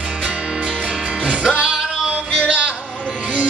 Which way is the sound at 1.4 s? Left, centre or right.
Right.